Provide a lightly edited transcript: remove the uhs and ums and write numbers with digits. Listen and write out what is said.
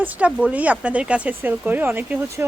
বলেই আপনাদের কাছে সেল করি। অনেকে হচ্ছে।